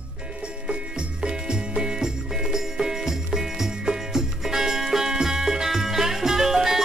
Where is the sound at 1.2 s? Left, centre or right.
Centre.